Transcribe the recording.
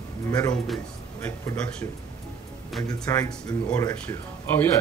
Metal based, like production, like the tanks and all that shit. Oh yeah.